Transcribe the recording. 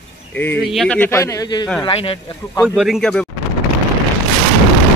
यहाँ का देखा है ना, ये जो लाइन है, एक कोई बोरिंग का।